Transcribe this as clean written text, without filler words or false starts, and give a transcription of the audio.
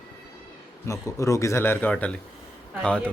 नको, रोगी झाल्यासारखं वाटाले. खावा.